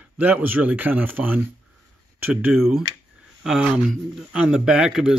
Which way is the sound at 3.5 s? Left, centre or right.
Centre.